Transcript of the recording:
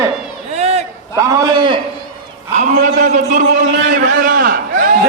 তাহলে আমরা তো এত দুর্বল নাই ভাইরা।